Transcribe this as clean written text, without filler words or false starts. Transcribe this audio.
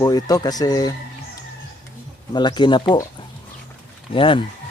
Po ito kasi malaki na po. Yan.